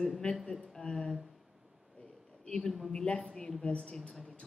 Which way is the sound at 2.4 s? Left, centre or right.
Centre.